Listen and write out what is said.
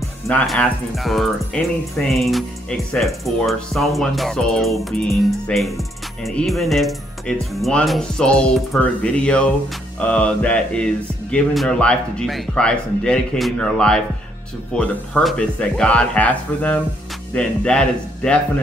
Not asking for anything except for someone's soul being saved. And even if it's one soul per video that is giving their life to Jesus Christ and dedicating their life for the purpose that God has for them, then that is definitely